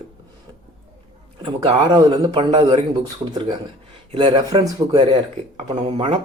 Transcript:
நமக்கு 6வதுலேருந்து 12வது வரைக்கும் புக்ஸ் கொடுத்துருக்காங்க. இதில் ரெஃபரன்ஸ் புக் வேறையாக இருக்குது. அப்போ நம்ம.